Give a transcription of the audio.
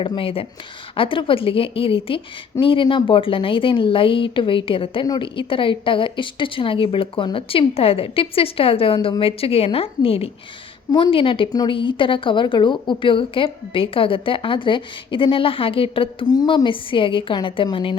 ಕಡಿಮೆ ಇದೆ. ಅದ್ರ ಬದಲಿಗೆ ಈ ರೀತಿ ನೀರಿನ ಬಾಟ್ಲನ್ನು, ಇದೇನು ಲೈಟ್ ವೆಯ್ಟ್ ಇರುತ್ತೆ ನೋಡಿ, ಈ ಥರ ಇಟ್ಟಾಗ ಎಷ್ಟು ಚೆನ್ನಾಗಿ ಬೆಳಕು ಅನ್ನೋದು ಚಿಮ್ತಾ ಇದೆ. ಟಿಪ್ಸ್ ಇಷ್ಟ ಆದರೆ ಒಂದು ಮೆಚ್ಚುಗೆಯನ್ನು ನೀಡಿ. ಮುಂದಿನ ಟಿಪ್ ನೋಡಿ, ಈ ಥರ ಕವರ್ಗಳು ಉಪಯೋಗಕ್ಕೆ ಬೇಕಾಗುತ್ತೆ. ಆದರೆ ಇದನ್ನೆಲ್ಲ ಹಾಗೆ ಇಟ್ಟರೆ ತುಂಬ ಮೆಸ್ಸಿಯಾಗಿ ಕಾಣುತ್ತೆ ಮನೆ.